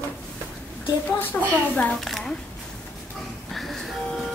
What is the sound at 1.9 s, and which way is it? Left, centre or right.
Speech, centre.